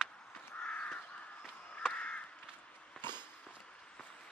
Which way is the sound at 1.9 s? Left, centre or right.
Left.